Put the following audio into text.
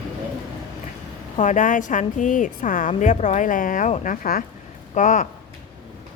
พอได้ชั้นที่ 3 เรียบร้อยแล้วนะคะ ก็